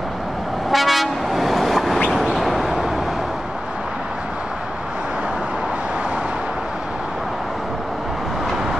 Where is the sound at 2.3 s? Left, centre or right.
Centre.